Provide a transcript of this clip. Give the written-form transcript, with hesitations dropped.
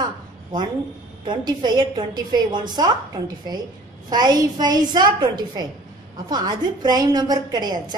1 25 25 ones are 25, 5 fives are 25. அப்போ அது prime number கிடையாது.